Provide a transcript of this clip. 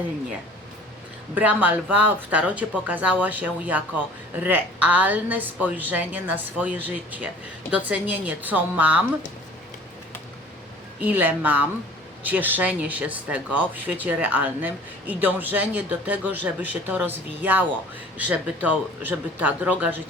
Brama lwa w tarocie pokazała się jako realne spojrzenie na swoje życie, docenienie, co mam, ile mam, cieszenie się z tego w świecie realnym i dążenie do tego, żeby się to rozwijało, żeby ta droga życia.